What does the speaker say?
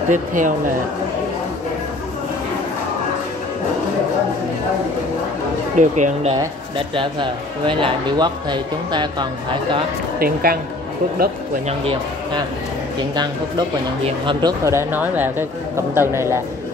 Tiếp theo là điều kiện để trở về với lại bị quốc thì chúng ta còn phải có thiện căn, phước đức và nhân duyên ha. Thiện căn, phước đức và nhân duyên. Hôm trước tôi đã nói về cái cụm từ này là.